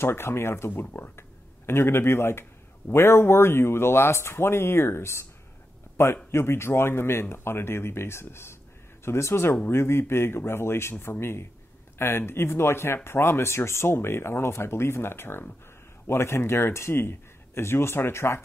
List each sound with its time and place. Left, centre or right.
0.0 s speech: left